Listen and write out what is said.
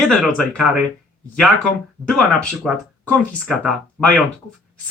Jeden rodzaj kary, jaką była na przykład konfiskata majątków.